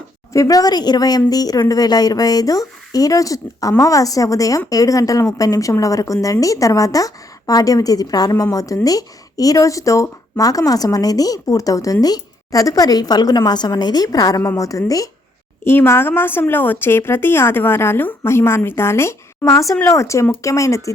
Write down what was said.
ఫిబ్రవరి 28, 2025 ఈరోజు అమావాస్య ఉదయం 7:30 వరకు ఉందండి. తర్వాత పాడ్యమి తిథి ప్రారంభమవుతుంది. ఈ రోజుతో మాఘమాసం అనేది పూర్తవుతుంది. తదుపరి ఫల్గుణ మాసం అనేది ప్రారంభమవుతుంది. ఈ మాఘమాసంలో వచ్చే ప్రతి ఆదివారాలు మహిమాన్వితాలే. మాసంలో వచ్చే ముఖ్యమైన